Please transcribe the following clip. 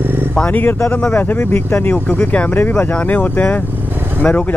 पानी गिरता है तो मैं वैसे भी भीगता नहीं हूँ, क्योंकि कैमरे भी बचाने होते हैं। मैं रुक।